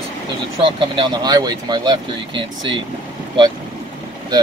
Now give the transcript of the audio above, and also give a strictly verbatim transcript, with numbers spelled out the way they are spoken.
There's a truck coming down the highway to my left here you can't see, but